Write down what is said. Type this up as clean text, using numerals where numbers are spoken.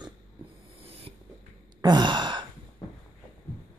Ah.